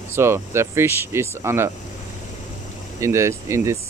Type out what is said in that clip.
So the fish is in this.